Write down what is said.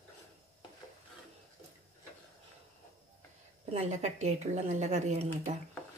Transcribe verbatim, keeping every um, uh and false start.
നല്ല കട്ടിയായിട്ടുള്ള നല്ല കറിയാണ് കേട്ടോ.